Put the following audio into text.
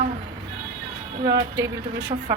পুরো table table সব।